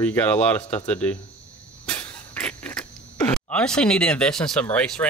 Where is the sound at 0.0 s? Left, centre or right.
Centre.